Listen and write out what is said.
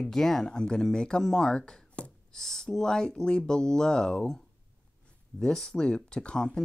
Again, I'm going to make a mark slightly below this loop to compensate.